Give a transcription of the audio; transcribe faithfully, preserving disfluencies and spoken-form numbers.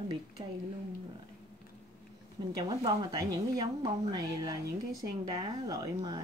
Bị cây luôn rồi. Mình trồng ít bông là tại những cái giống bông này là những cái sen đá loại mà.